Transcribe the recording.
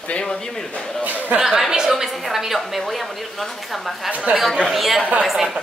Tenemos 10 minutos para bajar. Bueno, a mí me llegó un mensaje de Ramiro: me voy a morir, no nos dejan bajar, no tengo comida, tipo ese.